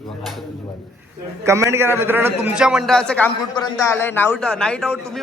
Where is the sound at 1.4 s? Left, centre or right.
Centre.